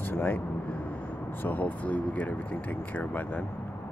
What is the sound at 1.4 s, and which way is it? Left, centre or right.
Speech, left.